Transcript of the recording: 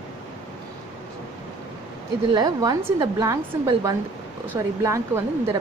இதில் ஒன்ஸ் இந்த blank simple வந்து, சாரி, blank வந்து இந்த.